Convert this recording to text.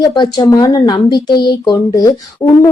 அதிகபட்சமான நம்பிக்கையை கொண்டு.